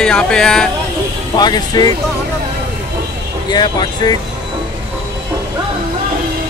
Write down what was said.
यहाँ पे है पार्क स्ट्रीट, ये है पार्क स्ट्रीट।